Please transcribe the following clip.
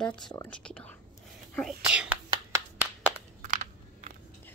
That's the orange guitar. Alright.